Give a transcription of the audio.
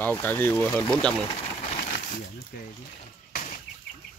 Bao cả ghiêu hơn 400 rồi. Giờ nó kê chứ.